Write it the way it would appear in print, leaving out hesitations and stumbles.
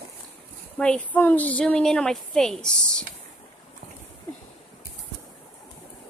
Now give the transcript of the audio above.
My phone's zooming in on my face.